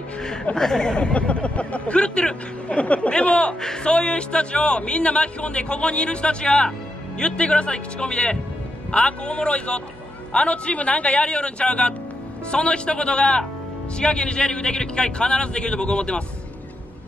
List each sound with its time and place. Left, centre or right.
0.6 s a man's voice: centre